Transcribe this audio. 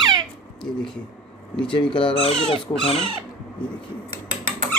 ये देखिए नीचे भी कलर आ रहा है, जरा इसको उठाना, ये देखिए।